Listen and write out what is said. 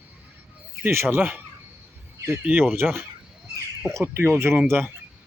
İnşallah iyi olacak. Bu kutlu yolculuğumda.